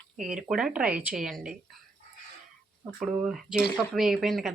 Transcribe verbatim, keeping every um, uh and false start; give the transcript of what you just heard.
మీరు కూడా ట్రై చేయండి. ఇప్పుడు జీడిపప్పు వేగిపోయింది కదా.